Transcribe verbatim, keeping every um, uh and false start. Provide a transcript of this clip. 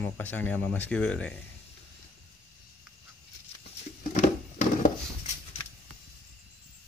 Mau pasang nih sama Mas Kiwil nih.